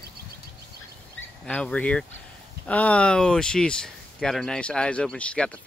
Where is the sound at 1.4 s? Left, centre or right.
Centre.